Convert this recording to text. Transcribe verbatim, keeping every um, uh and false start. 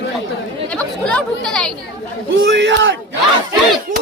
এবং স্কুলেও ঢুকতে দেয়নি।